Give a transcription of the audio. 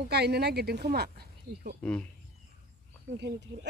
गायनो नागिरदों खोमा बेखौ। ओंखायनो।